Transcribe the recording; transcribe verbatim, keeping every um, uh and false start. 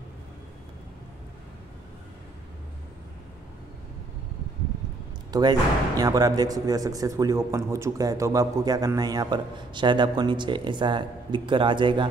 तो गाइज यहाँ पर आप देख सकते हो सक्सेसफुली ओपन हो चुका है। तो अब आपको क्या करना है, यहाँ पर शायद आपको नीचे ऐसा दिखकर आ जाएगा।